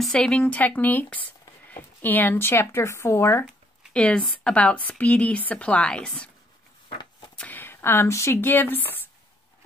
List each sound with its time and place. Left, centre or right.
0.0 s speech: centre; by 3.4 s left
3.9 s speech: centre
7.3 s speech: left